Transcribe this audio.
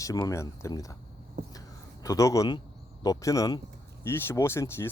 심으면 됩니다. 두덕은 높이는 25cm.